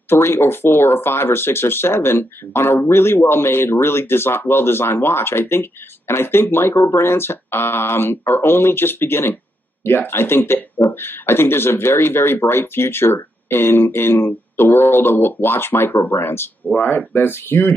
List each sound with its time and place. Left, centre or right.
0.1 s speech: left